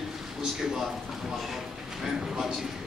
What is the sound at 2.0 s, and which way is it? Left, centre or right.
Speech, centre.